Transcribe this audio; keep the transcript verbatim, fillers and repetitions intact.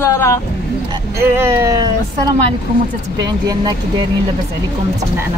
آه، السلام عليكم متتبعين ديالنا، كي دايرين؟ لاباس عليكم؟ نتمنى.